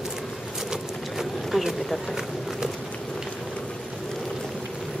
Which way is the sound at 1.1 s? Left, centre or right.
Centre.